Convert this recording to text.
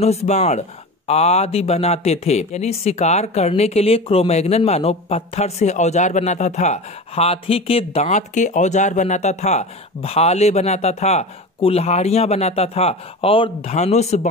धनुष बाण आदि बनाते थे। यानी शिकार करने के लिए क्रोमैग्नन मानव पत्थर से औजार बनाता था, हाथी के दांत के औजार बनाता था, भाले बनाता था, कुल्हाड़ियां बनाता था और धनुष।